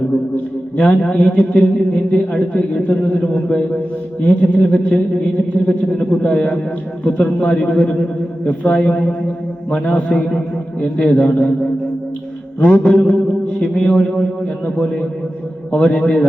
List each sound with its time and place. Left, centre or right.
0.8 s a man's voice: centre
15.7 s a man's voice: centre